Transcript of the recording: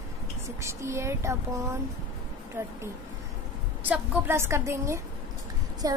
68 upon 30। सबको plus कर देंगे।